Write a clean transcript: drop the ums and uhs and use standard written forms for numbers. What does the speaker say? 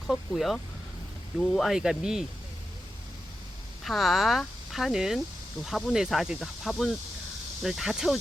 컸고요. 요 아이가 파는 화분에서 아직 화분을 다 채우지.